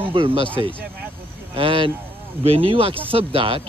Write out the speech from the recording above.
Message. And when you accept that,